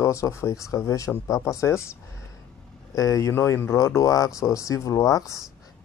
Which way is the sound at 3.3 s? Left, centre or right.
Left.